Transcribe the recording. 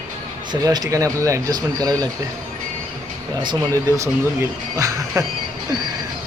सगळ्याच ठिकाणी आपल्याला ॲडजस्टमेंट करावी लागते. तर असं म्हणजे देव समजून घेईल.